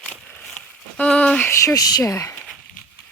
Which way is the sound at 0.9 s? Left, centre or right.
Centre.